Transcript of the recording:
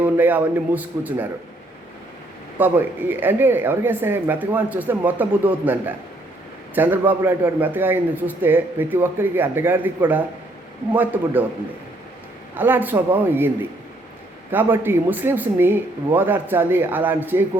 ఉన్నాయో అవన్నీ మూసి కూర్చున్నారు. పాపం అంటే ఎవరికైనా సరే మెతకవాడిని చూస్తే మొత్త బుద్ధి అవుతుందంట. చంద్రబాబు లాంటి వాడు మెత్తగా అయింది చూస్తే ప్రతి ఒక్కరికి అడ్డగాడికి కూడా మొత్త బుద్ధి అవుతుంది. అలాంటి స్వభావం అయ్యింది. కాబట్టి ముస్లిమ్స్ని ఓదార్చాలి, అలాంటి చేయకూడదు.